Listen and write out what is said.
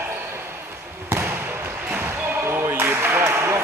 Ой, ебать, я.